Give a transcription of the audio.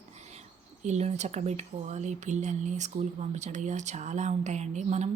ఇల్లును చక్కబెట్టుకోవాలి, పిల్లల్ని స్కూల్కి పంపించడం, ఇలా చాలా ఉంటాయండి. మనం.